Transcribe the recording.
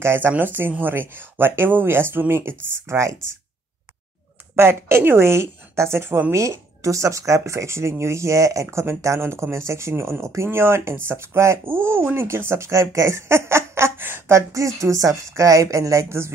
Guys, I'm not saying hore whatever we are assuming it's right. But anyway, that's it for me. Do subscribe if you're actually new here and comment down on the comment section your own opinion and subscribe. Ooh, we get subscribe, guys. But please do subscribe and like this video.